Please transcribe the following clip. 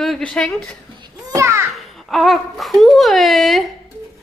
Geschenkt? Ja. Oh, cool.